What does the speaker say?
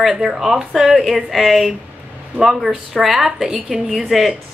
There also is a longer strap that you can use it.